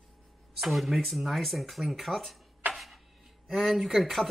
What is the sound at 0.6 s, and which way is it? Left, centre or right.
Speech, centre.